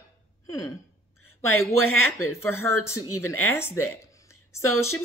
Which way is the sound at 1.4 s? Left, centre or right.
Left.